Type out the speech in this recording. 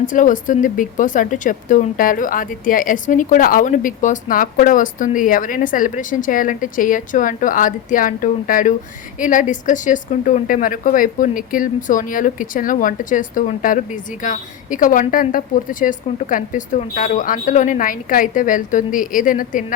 మనసులో వస్తుంది big boss అంటూ చెప్తూ ఉంటాడు ఆదిత్య. యశ్విని కూడా అవును బిగ్ బాస్ నాకు కూడా వస్తుంది, ఎవరైనా సెలబ్రేషన్ చేయాలంటే చేయొచ్చు అంటూ ఆదిత్య అంటూ ఉంటాడు. ఇలా డిస్కస్ చేసుకుంటూ ఉంటే మరొక వైపు నిఖిల్ సోనియాలు కిచెన్లో వంట చేస్తూ ఉంటారు బిజీగా. ఇక వంట అంతా పూర్తి చేసుకుంటూ కనిపిస్తూ ఉంటారు. అంతలోనే నైనిక అయితే వెళ్తుంది ఏదైనా.